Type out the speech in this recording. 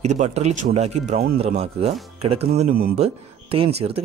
ഇത് ബട്ടറിൽ ചൂടാക്കി ബ്രൗൺ നിറമാക്കുക. കിടക്കുന്നതിന് മുമ്പ് തേൻ ചേർത്ത്.